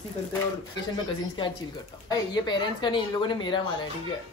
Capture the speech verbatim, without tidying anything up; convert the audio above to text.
करते हैं और वेकेशन में कजिन्स के साथ चिल करता हूँ। ये पेरेंट्स का नहीं, इन लोगों ने मेरा माना है, ठीक है।